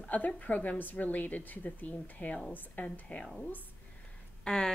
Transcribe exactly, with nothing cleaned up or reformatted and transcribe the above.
Other programs related to the theme Tales and Tales. And